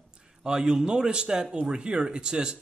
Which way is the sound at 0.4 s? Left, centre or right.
Centre.